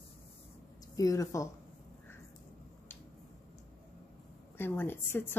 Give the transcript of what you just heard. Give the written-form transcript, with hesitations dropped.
It's beautiful. And when it sits